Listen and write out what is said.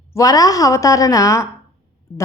వరాహ అవతారణ.